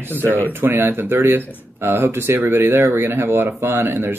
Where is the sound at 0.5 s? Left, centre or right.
Right.